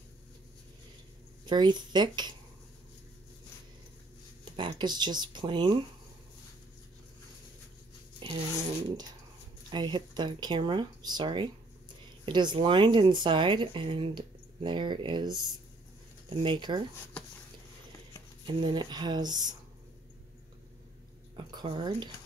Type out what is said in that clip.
Very thick. The back is just plain. And I hit the camera, sorry. It is lined inside, and there is the maker. And then it has a card.